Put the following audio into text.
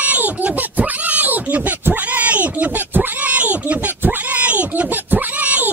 You big 20, you big 20, you big 20, you big 20, you big 20.